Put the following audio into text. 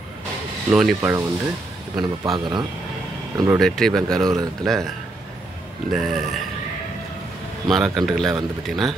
Noni பழம் வந்து இப்போ நம்ம பார்க்குறோம். நம்மளுடைய ட்ரீ பேங்க் அலுவலகத்தில் இந்த மரக்கன்றுகளை வந்து பார்த்திங்கன்னா.